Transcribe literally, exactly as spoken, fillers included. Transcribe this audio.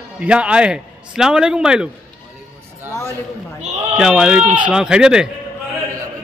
यहाँ आए हैं। अस्सलाम वालेकुम भाई लोग। क्या वालेकुम सलाम, खैरियत है?